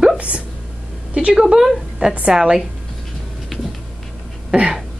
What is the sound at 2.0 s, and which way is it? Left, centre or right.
Speech, right.